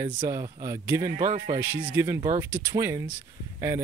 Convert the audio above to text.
Has given birth. She's given birth to twins, and